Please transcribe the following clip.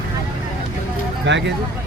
Bag ఏది?